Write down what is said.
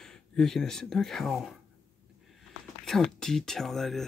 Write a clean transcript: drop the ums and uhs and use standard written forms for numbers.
You can just look how detailed that is.